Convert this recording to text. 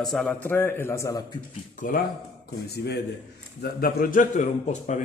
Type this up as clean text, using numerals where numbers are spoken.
La sala 3 è la sala più piccola, come si vede da progetto era un po' spaventato.